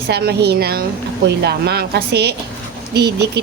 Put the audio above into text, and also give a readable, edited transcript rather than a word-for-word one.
Sa mahinang apoy lamang kasi didikit.